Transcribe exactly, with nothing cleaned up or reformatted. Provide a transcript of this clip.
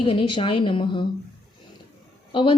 गणेशाय नमः.